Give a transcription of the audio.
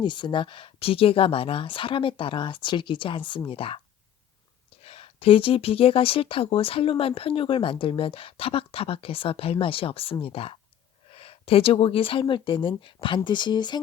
있으나 비계가 많아 사람에 따라 즐기지 않습니다. 돼지 비계가 싫다고 살로만 편육을 만들면 타박타박해서 별맛이 없습니다. 돼지고기 삶을 때는 반드시.